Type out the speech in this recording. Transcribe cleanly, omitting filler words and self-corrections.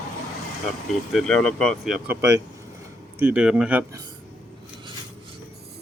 ครับดูดเสร็จแล้วเราก็เสียบเข้าไป ที่เดิมนะครับ